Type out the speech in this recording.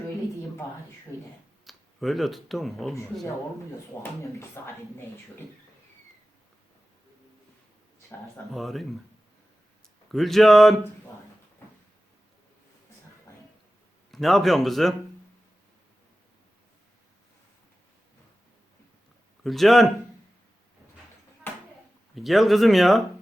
Şöyle diyeyim bari şöyle. Öyle tuttun mu? Olmaz. Şöyle olmuyor, soğamıyorum 2 saatinde şöyle. Çağırsana. Bağırayım mı? Gülcan! Dur bari. Saklayayım. Ne yapıyorsun kızım? Gülcan! Gel kızım ya.